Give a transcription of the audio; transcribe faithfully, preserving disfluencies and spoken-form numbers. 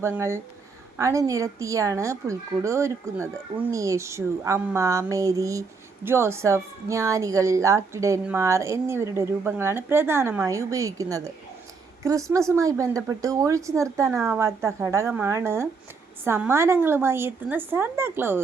രൂപങ്ങൾ അണിനിരത്തിയാണ് പുൽക്കൂട് ഒരുക്കുന്നത്. ഉണ്ണിയേശു, അമ്മ മേരി, ജോസഫ്, ജ്ഞാനികൾ, ആട്ടിടയന്മാർ എന്നിവരുടെ രൂപങ്ങളാണ് പ്രധാനമായും ഉപയോഗിക്കുന്നത്. ക്രിസ്മസുമായി ബന്ധപ്പെട്ട് ഒഴിച്ചു നിർത്താനാവാത്ത ഘടകമാണ് സമ്മാനങ്ങളുമായി എത്തുന്ന സാന്താക്ലോസ്.